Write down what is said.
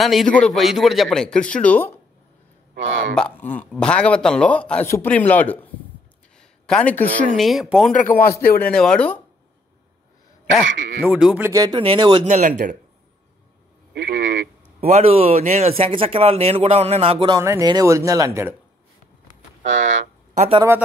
ఇది కూడా చెప్పండి. కృష్ణుడు భాగవతంలో సుప్రీం లార్డు, కానీ కృష్ణుడిని పౌండ్రక వాసుదేవుడు అనేవాడు నువ్వు డూప్లికేట్, నేనే ఒరిజినల్ అంటాడు. వాడు నేను శంఖచక్రాలు నేను కూడా ఉన్నాయి, నాకు కూడా ఉన్నాయి, నేనే ఒరిజినల్ అంటాడు. ఆ తర్వాత.